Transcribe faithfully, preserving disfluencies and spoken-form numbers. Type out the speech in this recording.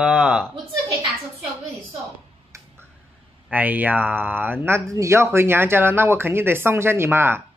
我自己可以打车去啊，不用你送。哎呀，那你要回娘家了，那我肯定得送一下你嘛。